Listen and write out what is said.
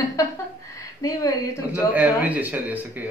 नहीं, ये तो मतलब एवरेज अच्छा दे सके।